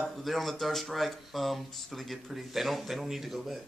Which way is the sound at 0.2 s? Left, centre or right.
Centre.